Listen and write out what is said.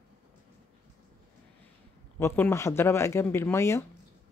وأكون محضرة بقى جنبي المية.